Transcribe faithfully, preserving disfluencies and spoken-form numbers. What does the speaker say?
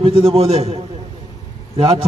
പോലെ രാഷ്ട്രീയ.